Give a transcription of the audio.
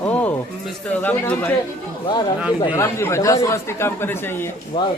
Mister Ramjibhai. વાહ, રામજીભાઈ. રામજીભાઈ 10 વર્ષથી કામ કરે છે અહીંયા. વાહ.